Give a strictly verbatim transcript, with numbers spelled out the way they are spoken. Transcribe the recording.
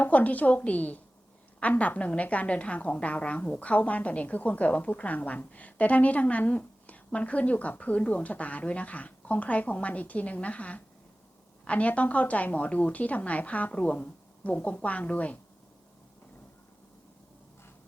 คนที่โชคดี อันดับหนึ่งในการเดินทางของดาวราหูเข้าบ้านตนเองคือคนเกิดวันพุธกลางวัน แต่ทั้งนี้ทั้งนั้นมันขึ้นอยู่กับพื้นดวงชะตาด้วยนะคะ ของใครของมันอีกทีหนึ่งนะคะ อันนี้ต้องเข้าใจหมอดูที่ทำนายภาพรวมวงกว้างๆด้วย